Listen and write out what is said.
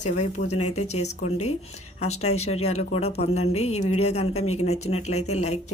శివయ్య పూజను అయితే చేసుకోండి. అష్టైశ్వర్యాలు కూడా పొందండి. ఈ వీడియో కనుక మీకు నచ్చినట్లయితే లైక్.